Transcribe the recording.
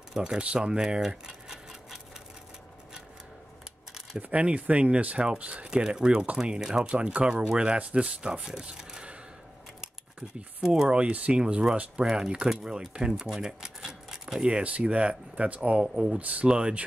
Look, there's some there. If anything, this helps get it real clean. It helps uncover where this stuff is. Because before, all you seen was rust brown. You couldn't really pinpoint it. But yeah, see that? That's all old sludge.